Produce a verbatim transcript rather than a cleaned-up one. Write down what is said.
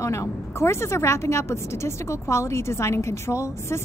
Oh no. Courses are wrapping up with Statistical Quality Design and Control, Systems.